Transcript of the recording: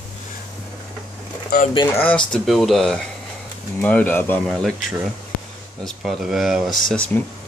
I've been asked to build a motor by my lecturer as part of our assessment.